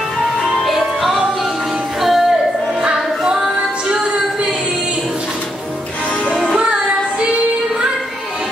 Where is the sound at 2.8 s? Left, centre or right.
Centre.